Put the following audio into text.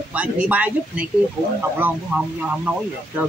Bà chị ba giúp này kia cũng Hồng Loan cũng không nói gì trơn.